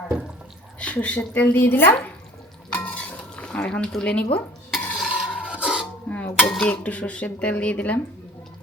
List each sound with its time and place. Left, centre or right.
0.8 s dishes: centre
4.9 s a sound: centre
5.3 s music: centre
6.1 s dishes: left